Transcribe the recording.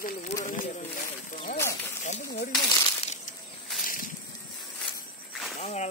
Company ஓடினா.